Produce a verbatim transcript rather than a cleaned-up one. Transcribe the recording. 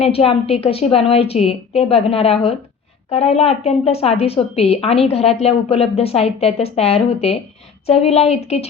याची आमटी कशी बनवायची ते बघणार आहोत. करायला अत्यंत साधी सोपी आणि घरातल्या उपलब्ध साहित्यातच तयार होते. चवीला इतकी.